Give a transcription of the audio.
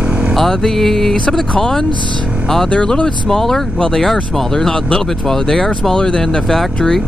Some of the cons, they're a little bit smaller. Well, they are smaller, not a little bit smaller. They are smaller than the factory.